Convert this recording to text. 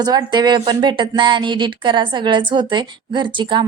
वाटते, वेळ पण भेटत नाही आणि एडिट करा, सगळंच होतंय घरची काम.